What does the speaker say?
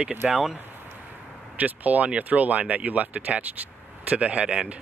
Take it down, just pull on your throwline that you left attached to the head end.